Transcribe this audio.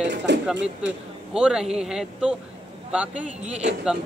संक्रमित हो रहे हैं। तो वाकई ये एक गंभीर।